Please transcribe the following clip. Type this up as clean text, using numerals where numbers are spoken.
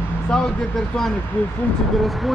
Sau de persoane cu funcții de răspundere.